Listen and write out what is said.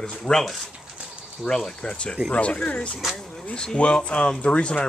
Is it? Relic. Relic, that's it. Relic. Well, the reason I